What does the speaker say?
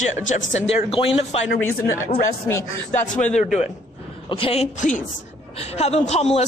Jefferson. They're going to find a reason to arrest me. That's what they're doing. Okay? Please. Have them call Melissa.